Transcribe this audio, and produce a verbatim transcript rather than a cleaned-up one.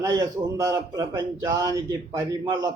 ప్రణయ సుందర ప్రపంచానికి పరిమళ.